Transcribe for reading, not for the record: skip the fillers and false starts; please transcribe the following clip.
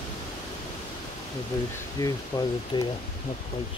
Will be used by the deer, not quite.